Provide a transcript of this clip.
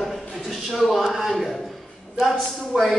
And to show our anger. That's the way.